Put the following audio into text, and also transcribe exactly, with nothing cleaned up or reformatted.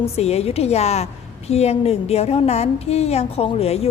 ศรีอยุธยา เพียงหนึ่งเดียวเท่านั้นที่ยังคงเหลืออยู่